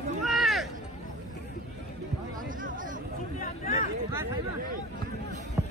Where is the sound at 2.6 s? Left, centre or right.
Right.